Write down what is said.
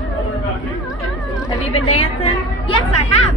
Have you been dancing? Yes, I have.